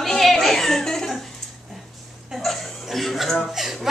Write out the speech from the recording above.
Your hair now.